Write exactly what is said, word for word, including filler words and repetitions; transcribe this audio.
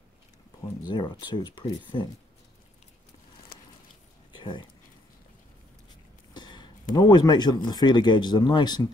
point zero two is pretty thin. Okay. And always make sure that the feeler gauges are nice and